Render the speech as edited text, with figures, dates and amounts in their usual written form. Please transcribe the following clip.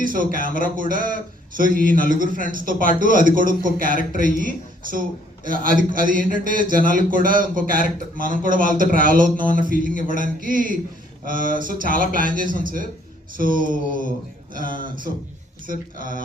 So camera కూడా, so ఈ నలుగురు ఫ్రెండ్స్తో పాటు అది కూడా ఇంకో క్యారెక్టర్ అయ్యి, సో అది ఏంటంటే జనాలకు కూడా ఇంకో క్యారెక్టర్, మనం కూడా వాళ్ళతో ట్రావెల్ అవుతున్నాం అన్న ఫీలింగ్ ఇవ్వడానికి సో చాలా ప్లాన్ చేసాం sir. So sir.